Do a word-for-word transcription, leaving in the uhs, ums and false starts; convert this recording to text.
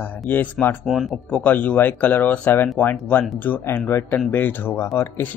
है। ये smartphone Oppo का you I colour O S seven point one जो Android ten based होगा और इस।